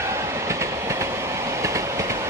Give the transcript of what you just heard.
(no speech)